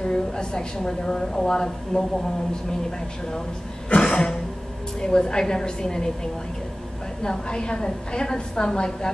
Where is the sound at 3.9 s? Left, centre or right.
Left.